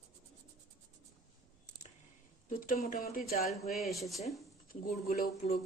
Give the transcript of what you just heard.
দুধটা মোটামুটি জাল হয়ে এসেছে, গুড়গুলোও পুরো।